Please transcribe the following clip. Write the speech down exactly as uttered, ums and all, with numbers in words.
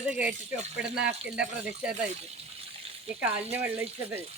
ഇത് കേട്ടിട്ട് ഒപ്പിടുന്ന ആൾക്കില്ല പ്രതിഷേധം ഇത്. ഈ കാലിന് വെള്ളമൊഴിച്ചത്.